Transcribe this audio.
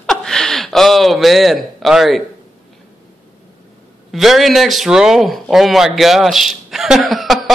Oh, man. All right. Very next roll. Oh, my gosh.